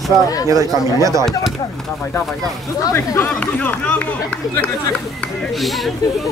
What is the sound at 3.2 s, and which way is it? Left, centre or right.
Speech, left.